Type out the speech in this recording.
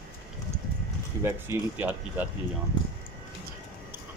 Vaccine तैयार की जाती है यहाँ।